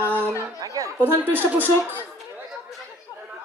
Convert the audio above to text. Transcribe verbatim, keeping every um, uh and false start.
প্রধান পৃষ্ঠপোষক।